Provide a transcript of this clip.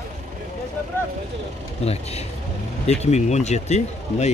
Мынакей, 2017, мына.